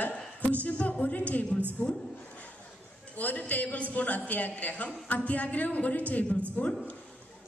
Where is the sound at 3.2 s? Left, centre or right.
Left.